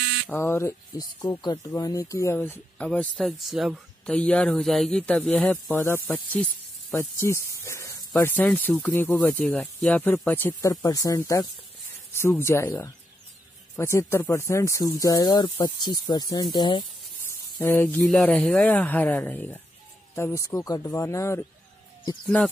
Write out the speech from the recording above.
और इसको कटवाने की अवस्था जब तैयार हो जाएगी तब यह पौधा 25% सूखने को बचेगा या फिर 75% तक सूख जाएगा। 75% सूख जाएगा और 25% यह गीला रहेगा या हरा रहेगा, तब इसको कटवाना। और इतना।